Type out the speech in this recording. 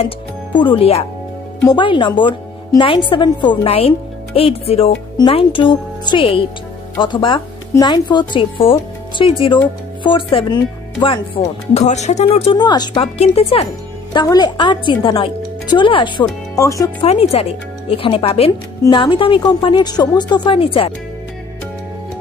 Purulia. Mobile number 9749809238 অথবা 9434304714। ঘর সাজানোর জন্য আসবাব কিনতে চান? তাহলে আর চিন্তা নয়, চলে আসুন অশোক ফার্নিচারে। এখানে পাবেন নামি দামি কোম্পানির সমস্ত ফার্নিচার।